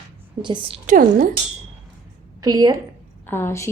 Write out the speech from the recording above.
Just ഒന്ന് clear.